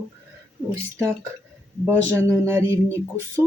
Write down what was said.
Ось так бажано на рівні кусочки.